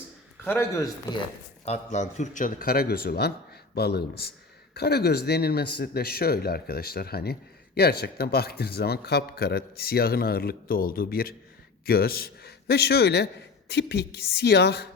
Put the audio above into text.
Karagöz diye adlan, Türkçe adı karagöz olan balığımız. Karagöz denilmesi de şöyle arkadaşlar, hani gerçekten baktığınız zaman kapkara, siyahın ağırlıkta olduğu bir göz ve şöyle tipik siyah.